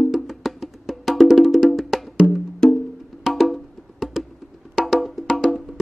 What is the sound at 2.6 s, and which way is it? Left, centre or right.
Wood block, centre.